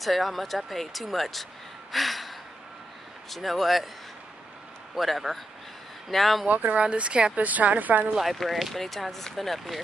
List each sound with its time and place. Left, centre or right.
0.0 s speech: centre
4.9 s speech: centre
6.4 s a woman's voice: right
6.8 s speech: right
7.3 s a woman's voice: right
8.2 s speech: centre